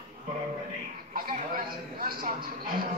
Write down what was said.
But I'm ready. I got arrested.